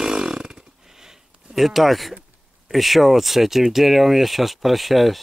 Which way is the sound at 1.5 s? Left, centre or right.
Centre.